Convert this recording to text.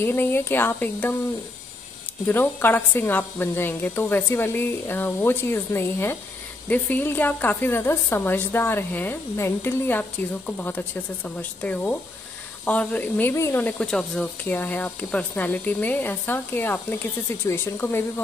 ये नहीं है कि आप एकदम कड़क सिंह आप बन जाएंगे, तो वैसी वाली वो चीज़ नहीं है। They feel कि आप काफ़ी ज़्यादा समझदार हैं, मेंटली आप चीज़ों को बहुत अच्छे से समझते हो। और मे बी इन्होंने कुछ ऑब्जर्व किया है आपकी पर्सनालिटी में ऐसा कि आपने किसी सिचुएशन को मे बी।